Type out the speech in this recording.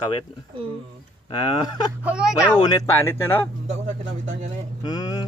Kawit. Ah. May unit panit niya, no? Hindi ko sa kinawitan niya na eh.